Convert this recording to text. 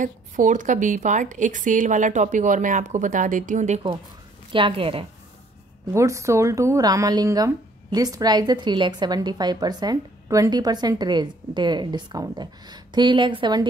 Fourth का B part, एक cell वाला टॉपिक और मैं आपको बता देती हूँ। देखो क्या कह रहे हैं, goods sold to Ramalingam, list price है 3,75,000, 20% डिस्काउंट है। 3,70।